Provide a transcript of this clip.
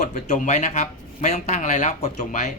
กดจมไว้นะครับ ไม่ต้องตั้งอะไรแล้วกดจมไว้